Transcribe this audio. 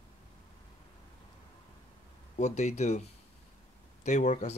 What they do? They work as